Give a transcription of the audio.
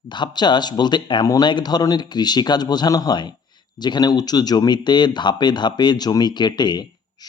ধাপ চাষ বলতে এমন এক ধরনের কৃষিকাজ বোঝানো হয় যেখানে উঁচু জমিতে ধাপে ধাপে জমি কেটে।